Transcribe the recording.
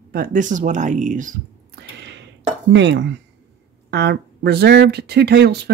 But this is what I use. Now, I reserved 2 tablespoons.